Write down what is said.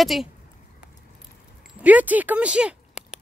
Beauty. Beauty, kom eens hier.